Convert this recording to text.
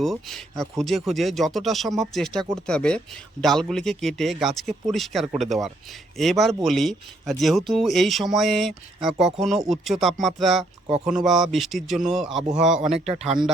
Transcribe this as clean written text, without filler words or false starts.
খুঁজে খুঁজে যতটা সম্ভব চেষ্টা করতে হবে ডালগুলিকে কেটে গাছকে পরিষ্কার করে দেওয়ার। এবার বলি, যেহেতু এই সময়ে কখনো উচ্চ তাপমাত্রা, কখনো বা বৃষ্টির জন্য আবহাওয়া অনেকটা ঠান্ডা।